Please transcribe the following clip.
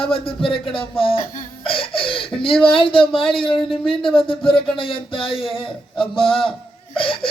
வந்து பிறக்கணும்மா. நீ வாழ்ந்த மாளிகை நீ மீண்டும் வந்து பிறக்கணும் என் தாயே. அம்மா.